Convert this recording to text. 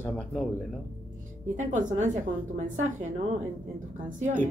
Más noble, ¿no? Y está en consonancia con tu mensaje, ¿no? En tus canciones.